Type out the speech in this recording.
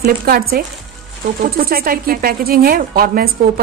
फ्लिपकार्ट से। तो कुछ इस टाइप की पैकेजिंग है और मैं इसको ओपन